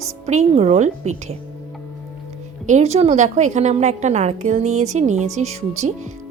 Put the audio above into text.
Spring roll পিঠে। এর জন্য দেখো এখানে আমরা একটা নারকেল নিয়েছি সুজি।